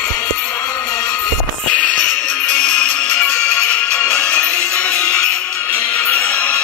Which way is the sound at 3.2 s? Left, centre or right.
Centre.